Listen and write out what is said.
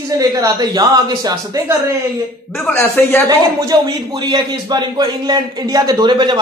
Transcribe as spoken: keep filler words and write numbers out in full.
चीजें लेकर आते हैं, यहाँ आके सियासतें कर रहे हैं ये। बिल्कुल ऐसे ही है। लेकिन मुझे उम्मीद पूरी है कि इस बार इनको इंग्लैंड इंडिया के दौरे पे जब।